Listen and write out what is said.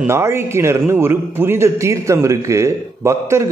நாழிக்கிணறுன்னு ஒரு புனித தீர்த்தம் இருக்கு. பக்தர்கள்.